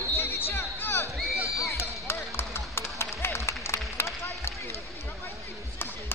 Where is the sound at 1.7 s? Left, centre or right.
Left.